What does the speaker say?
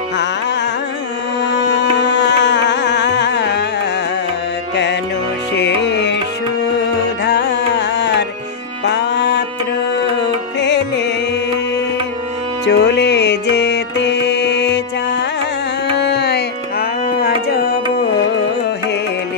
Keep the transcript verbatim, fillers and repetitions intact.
কেন সে সুধার পাত্র ফেলে চলে যেতে চায় আজ অবহেলে।